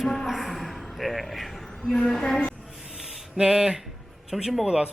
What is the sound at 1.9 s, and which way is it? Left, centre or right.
Speech, centre.